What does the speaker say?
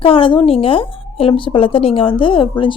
ஆனதும் நீங்கள் எலுமிச்சை பழத்தை நீங்கள் வந்து புழிஞ்சு.